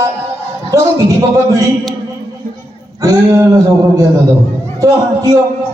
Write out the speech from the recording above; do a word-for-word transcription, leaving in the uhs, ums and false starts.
તો કે બીડી પપ્પા બીડી. એનો છોકરો કહેતો હતો. તો કયો.